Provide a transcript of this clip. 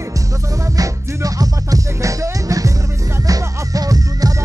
No solo a mí, sino a bastante gente. Que mi cabeza afortunada.